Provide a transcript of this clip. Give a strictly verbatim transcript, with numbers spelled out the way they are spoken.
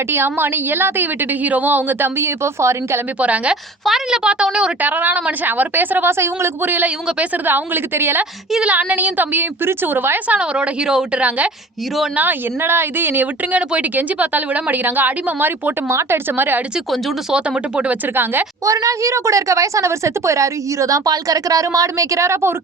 அம்மானு எல்லாத்தையும் விட்டுட்டு ஹீரோவும் அவங்க தம்பியும் இப்போ ஃபாரின் கிளம்பி போறாங்க. ஃபாரின்ல பார்த்த உடனே ஒரு டெரரான மனுஷன். அவர் பேசுற பாஷை இவங்களுக்கு புரியல, இவங்க பேசுறது அவங்களுக்கு தெரியல. இதுல அண்ணனையும் தம்பியையும் பிரிச்சு ஒரு வயசானவரோட ஹீரோ விட்டுறாங்க. ஹீரோனா என்னடா இது, என்னைய விட்டுருங்கன்னு போயிட்டு கெஞ்சி பார்த்தாலும் விட மாட்டேங்கிறாங்க. அடிமை மாதிரி போட்டு மாட்டை அடிச்ச மாதிரி அடிச்சு கொஞ்சோண்டு சோத்தை மட்டும் போட்டு வச்சிருக்காங்க. ஒரு நாள் ஹீரோ கூட இருக்க வயசானவர் செத்து போயிறாரு. ஹீரோ தான் பால் கறக்குறாரு, மாடு மேய்க்கிறாரு. அப்போ ஒரு